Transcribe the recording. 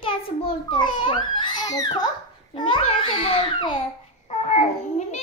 कैसे बोलते हैं उसको, देखो मिनी कैसे बोलते हैं। मिनी।